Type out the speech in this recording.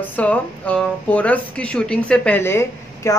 sir, porous की shooting से पहले क्या